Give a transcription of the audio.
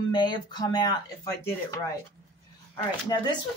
May have come out if I did it right. All right, now this would